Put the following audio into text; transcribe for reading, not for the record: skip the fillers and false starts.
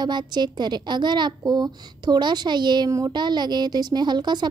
बाद चेक करें, अगर आपको थोड़ा सा ये मोटा लगे तो इसमें हल्का सा।